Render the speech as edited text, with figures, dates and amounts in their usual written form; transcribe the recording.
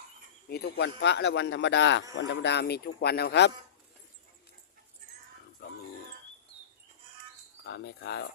มีทุกวันพระและวันธรรมดา วันธรรมดามีทุกวันนะครับ ก็มี ค้าแม่ค้า